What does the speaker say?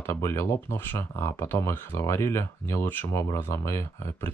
Были лопнувшие, а потом их заварили не лучшим образом и.